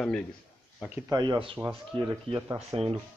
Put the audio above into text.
Amigos, aqui tá aí a churrasqueira aqui, já tá saindo.